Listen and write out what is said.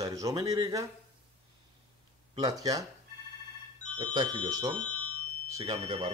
Καθαριζόμενη ρίγα, πλατιά, 7 χιλιοστών, σιγά μην δεν.